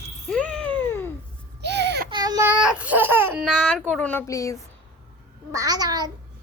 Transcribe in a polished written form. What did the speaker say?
না, আর করো না প্লিজ।